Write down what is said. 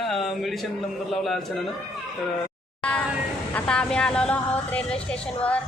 Medicine number लावला अर्चनानं तर. आता आम्ही आलेलो आहोत रेल्वे स्टेशनवर.